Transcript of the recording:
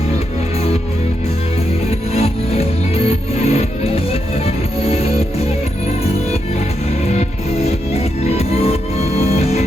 (no speech)